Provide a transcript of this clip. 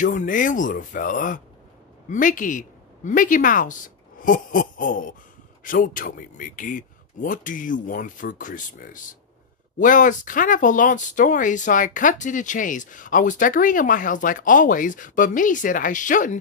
Your name, little fella? Mickey. Mickey Mouse. Ho ho ho. So tell me, Mickey, what do you want for Christmas? Well, it's kind of a long story, so I cut to the chase. I was decorating my house like always, but Minnie said I shouldn't.